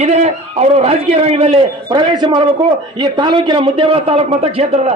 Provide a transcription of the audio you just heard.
ಇದೆ. ಅವರು ರಾಜಕೀಯ ರಂಗದಲ್ಲಿ ಪ್ರವೇಶ ಮಾಡಬೇಕು. ಈ ತಾಲೂಕಿನ ಮುದ್ದೇಬಿಹಾಳ ತಾಲೂಕು ಮತಕ್ಷೇತ್ರದ.